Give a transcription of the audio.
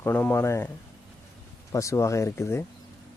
குணமான பசுவாக இருக்குது.